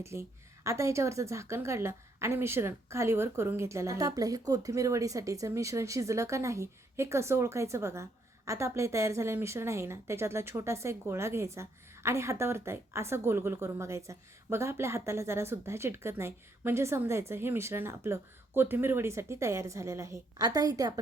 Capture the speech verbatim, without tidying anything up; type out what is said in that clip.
घेतली. आता ह्याच्यावरचं झाकण काढलं आणि मिश्रण खालीवर करून घेतलेलं आहे. आता आपलं हे कोथिंबीर वडीसाठीचं मिश्रण शिजलं का नाही हे कसं ओळखायचं बघा. आता आपलं हे तयार झालेलं मिश्रण आहे ना, त्याच्यातला छोटासा एक गोळा घ्यायचा आणि हातावर असा गोल गोल करून बघायचा. बघा, आपल्या हाताला जरासुद्धा चिटकत नाही, म्हणजे समजायचं हे मिश्रण आपलं कोथिंबीर वडीसाठी तयार झालेलं आहे. आता इथे आपण.